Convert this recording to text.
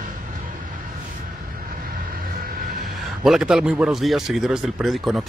Hola, ¿qué tal? Muy buenos días, seguidores del periódico.